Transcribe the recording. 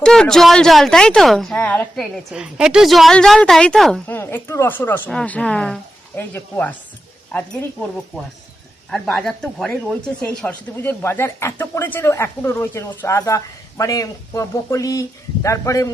একটু জল জল, তাই তো? হ্যাঁ, আরেকটা এনেছে, এই যে। একটু জল জল, তাই তো? একটু রস রস। হ্যাঁ। এই যে কোয়াশ, আজকেরই করবো কোয়াশ। আর বাজার তো ঘরে রয়েছে, সেই সরস্বতী পুজোর বাজার এত করেছিল, এখনো রয়েছে আদা, মানে বকলি, তারপরে।